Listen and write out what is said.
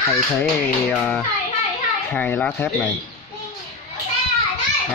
Thay thế hai lá thép này.